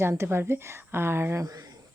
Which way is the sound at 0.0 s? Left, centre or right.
Right.